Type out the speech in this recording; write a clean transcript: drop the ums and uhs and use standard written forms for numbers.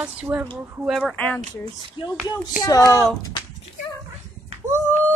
To whoever answers. Yo, yo, So.